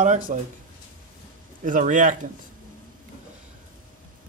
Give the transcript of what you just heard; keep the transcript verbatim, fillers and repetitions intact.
Products like is a reactant.